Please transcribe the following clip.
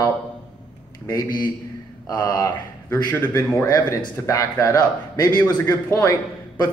Maybe there should have been more evidence to back that up. Maybe it was a good point, but